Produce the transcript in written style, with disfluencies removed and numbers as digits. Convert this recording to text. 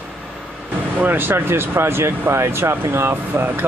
We're going to start this project by chopping off a